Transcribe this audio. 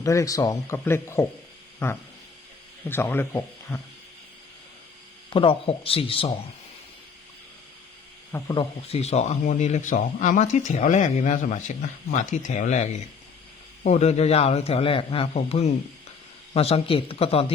ได้เลข2กับเลข6นะครับ เลข2กับเลข6ฮะ พอดอก642ครับพอดอก642อ่ะงวดนี้เลข2มาที่แถวแรกอีกนะสมาชิกนะมาที่แถวแรกอีก โอ้เดินยาวๆเลยแถวแรกนะผมเพิ่ง มาสังเกตก็ตอนที่